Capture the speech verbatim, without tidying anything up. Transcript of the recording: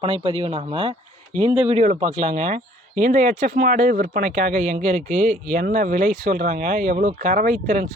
விற்பனை பதிவு நாம் இந்த வீடியோவில் பார்க்கலாங்க. இந்த ஹெச்எஃப் மாடு விற்பனைக்காக எங்கே இருக்குது, என்ன விலை சொல்கிறாங்க, எவ்வளோ கறவை திறன்.